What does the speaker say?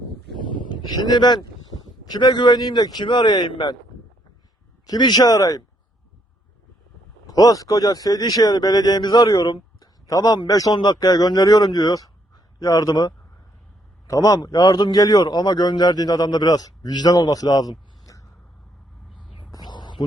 Şimdi ben kime güveneyim de kimi arayayım ben? Kimi çağırayım? Koskoca Seydişehir Belediye'mizi arıyorum. Tamam, 5-10 dakikaya gönderiyorum diyor yardımı. Tamam, yardım geliyor ama gönderdiğin adamda biraz vicdan olması lazım.